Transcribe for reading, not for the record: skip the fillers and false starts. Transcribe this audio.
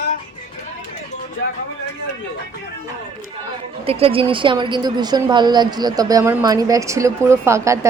প্রত্যেকটা জিনিসই আমার কিন্তু ভীষণ ভালো লাগছিল, তবে আমার মানি ব্যাগ ছিল পুরো ফাঁকা।